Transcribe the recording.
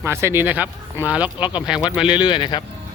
มาเส้นนี้นะครับ มาล็อกกำแพงวัดมาเรื่อยๆนะครับ